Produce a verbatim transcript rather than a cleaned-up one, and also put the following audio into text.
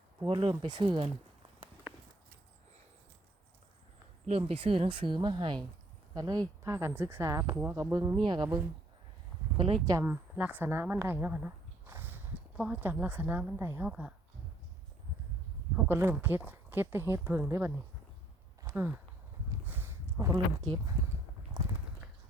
ผัวเริ่มไปซื้ออัน เริ่มไปซื้อหนังสือมาให้ก็เลยพากันศึกษาผัวกับเบิงเมียกับเบิง ก็เลยจำลักษณะมันได้เนาะค่ะเนาะ พอจำลักษณะมันได้เฮาก็ เฮาก็เริ่มเก็บเก็บแต่เห็ดเผิงได้บัดนี้ อืม เฮาก็เริ่มเก็บ